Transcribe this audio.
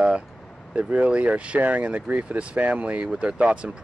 They really are sharing in the grief of this family with their thoughts and prayers.